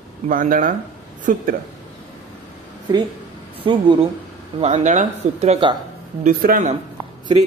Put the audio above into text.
वांदणा सूत्र। श्री सुगुरु वांदणा सूत्र का दूसरा नाम श्री।